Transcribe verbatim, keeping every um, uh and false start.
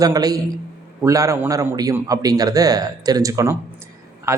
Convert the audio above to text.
உள்ளார உணர முடியும் அப்படிங்கிறத தெரிஞ்சுக்கணும்.